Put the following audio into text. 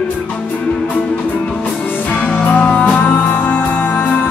(no speech)